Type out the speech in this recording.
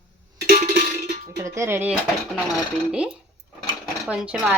ఇక్కడైతే రెడీ చేసి పెట్టుకున్నాం కదా పిండి. కొంచెం.